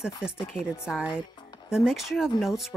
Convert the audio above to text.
Sophisticated side. The mixture of notes.